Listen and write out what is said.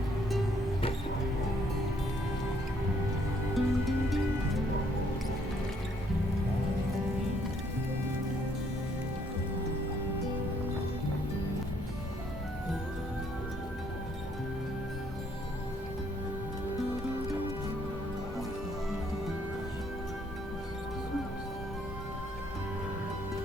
(no speech)